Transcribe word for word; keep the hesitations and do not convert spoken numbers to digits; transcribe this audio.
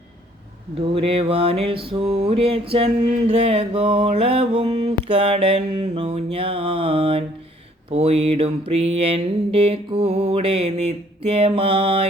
ദൂരെ വാനിൽ സൂര്യചന്ദ്രഗോളവും കടന്നു ഞാൻ പോയിടും പ്രിയന്റെ കൂടെ നിത്യമായി.